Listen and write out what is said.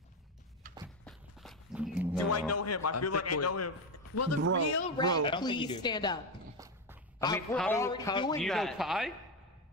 Do I know him? I feel like I know him. Will the real Red please stand up? I mean, how do you know Ty?